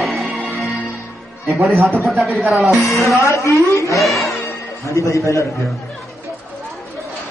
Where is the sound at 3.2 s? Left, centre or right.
Left.